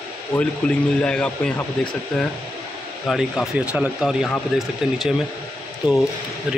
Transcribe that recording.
Oil cooling मिल जाएगा आपको। यहाँ पर देख सकते हैं गाड़ी काफ़ी अच्छा लगता है। और यहाँ पे देख सकते हैं नीचे में तो।